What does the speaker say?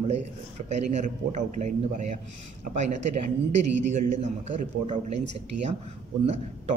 Preparing A report outline എന്ന് പറയാം. അപ്പോൾ അതിനകത്ത് രണ്ട് രീതികളിൽ നമുക്ക് report outline set ചെയ്യാം. ഒന്ന്